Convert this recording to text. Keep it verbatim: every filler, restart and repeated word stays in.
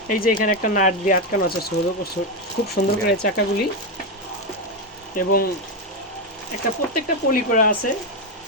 এই যে এখানে একটা নাট দিয়ে আটকানো আছে খুব সুন্দর করে চাকাগুলি, এবং একটা প্রত্যেকটা পলি করা আছে।